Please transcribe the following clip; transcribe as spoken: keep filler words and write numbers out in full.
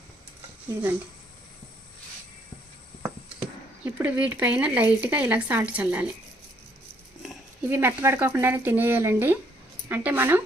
ఇదిగోండి, ఇప్పుడు వీటిపైన లైట్గా ఇలా సాల్ట్ చల్లాలి. ఇవి మెత్తపడుకోకుండానే తినేయాలండి. అంటే మనం.